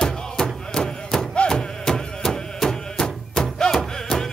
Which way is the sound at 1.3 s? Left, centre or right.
Centre.